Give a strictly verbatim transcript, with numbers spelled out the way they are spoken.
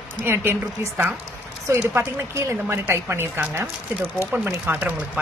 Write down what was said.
Ten rupees தான். So இது பார்த்தீங்கன்னா கீழே இந்த மாதிரி டைப் பண்ணியிருக்காங்க. இதை ஓப்பன் பண்ணி காட்டுறேன் உங்களுக்கு.